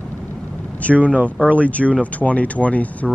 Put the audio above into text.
Early June of 2023.